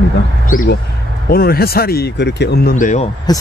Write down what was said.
그리고 오늘 햇살이 그렇게 없는데요.